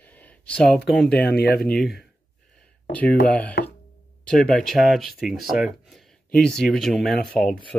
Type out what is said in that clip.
So I've gone down the avenue to turbocharge things. So here's the original manifold